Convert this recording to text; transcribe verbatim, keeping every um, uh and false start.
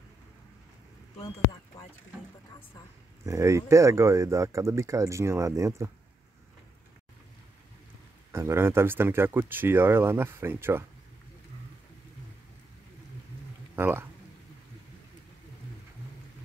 Plantas aquáticas aí pra caçar. É, e pega, ó, e dá cada bicadinha lá dentro. Agora a gente tá avistando aqui a cutia, olha lá na frente, ó. Olha lá.